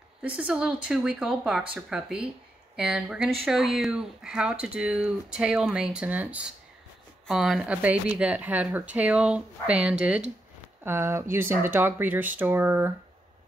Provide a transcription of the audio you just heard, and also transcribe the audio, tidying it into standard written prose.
This is a little 2-week-old boxer puppy, and we're going to show you how to do tail maintenance on a baby that had her tail banded using the dog breeder store.